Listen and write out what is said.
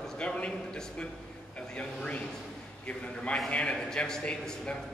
Governing the Discipline of the Young Marines, given under my hand at the Gem State this 11th.